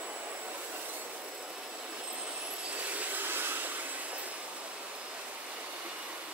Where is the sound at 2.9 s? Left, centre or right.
Right.